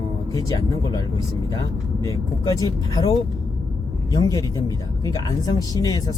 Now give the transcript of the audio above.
되지 않는 걸로 알고 있습니다. 네, 그까지 바로 연결이 됩니다. 그러니까 안성 시내에서